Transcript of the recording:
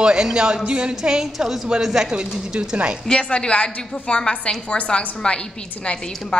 And now you entertain. Tell us what exactly did you do tonight? Yes, I do. I do perform. I sang 4 songs from my EP tonight that you can buy.